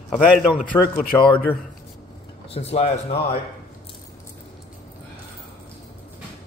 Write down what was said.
I've had it on the trickle charger since last night.